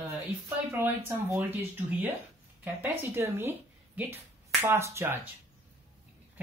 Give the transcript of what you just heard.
If I provide some voltage to here, capacitor may get fast charge.